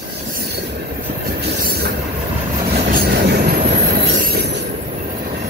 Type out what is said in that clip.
(no speech)